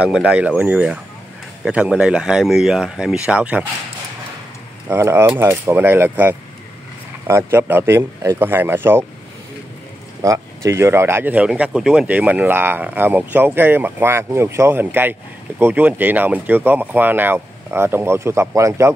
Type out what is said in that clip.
Thân bên đây là bao nhiêu vậy? Cái thân bên đây là 26 cm. Đó, nó ốm hơn, còn bên đây là hơn. Chớp đỏ tím, đây có hai mã số. Đó, thì vừa rồi đã giới thiệu đến các cô chú anh chị mình là một số cái mặt hoa cũng như một số hình cây. Thì cô chú anh chị nào mình chưa có mặt hoa nào trong bộ sưu tập hoa lan chớp.